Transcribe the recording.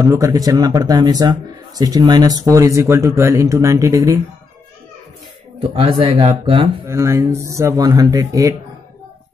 हम लोग करके चलना पड़ता है हमेशा। 16 minus 4 is equal to 12 into 90 degree, तो आ जाएगा आपका 12 9 108।